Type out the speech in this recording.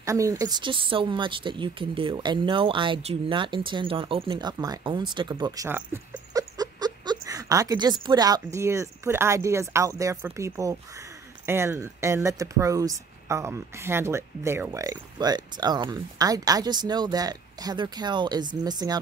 I mean, it's just so much that you can do. And no, I do not intend on opening up my own sticker book shop. I could just put ideas out there for people and let the pros handle it their way. But I just know that Heather Kell is missing out.